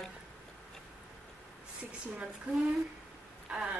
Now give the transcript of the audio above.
16 months clean.